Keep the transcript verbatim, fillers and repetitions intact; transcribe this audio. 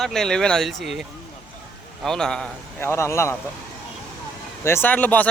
రిసార్ట్లు ఏం లేవే నాకు తెలిసి. అవునా? ఎవరు అనలా నాతో రిసార్ట్లు బాస.